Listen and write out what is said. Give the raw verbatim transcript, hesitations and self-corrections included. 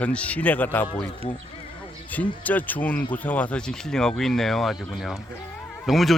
전 시내가 다 보이고 진짜 좋은 곳에 와서 지금 힐링하고 있네요. 아주 그냥 너무 좋.